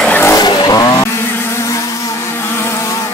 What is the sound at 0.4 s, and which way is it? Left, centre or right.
Vehicle, left.